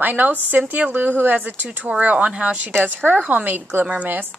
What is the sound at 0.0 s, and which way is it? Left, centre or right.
Speech, right.